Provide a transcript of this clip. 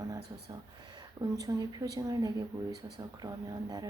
하소서. 은총의 표징을 내게 보이소서. 그러면 나를